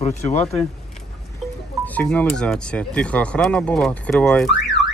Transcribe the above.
Працювати сигналізація. Тиха охрана була, відкриває.